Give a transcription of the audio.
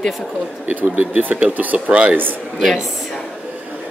Difficult. It would be difficult to surprise them. Yes.